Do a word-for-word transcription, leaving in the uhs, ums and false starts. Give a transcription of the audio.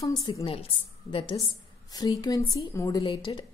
F M signals, that is frequency modulated.